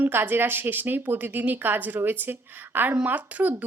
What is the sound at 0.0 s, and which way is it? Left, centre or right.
A woman's voice, right.